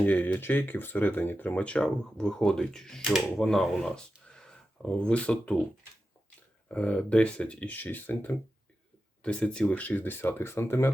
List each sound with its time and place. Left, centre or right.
0.0 s speech: left
6.7 s speech: centre; by 10.9 s left